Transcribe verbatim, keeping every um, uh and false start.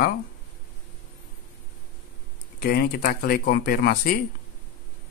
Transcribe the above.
Oke, ini kita klik konfirmasi.